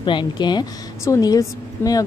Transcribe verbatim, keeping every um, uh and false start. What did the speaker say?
Brand के हैं। सो nails में।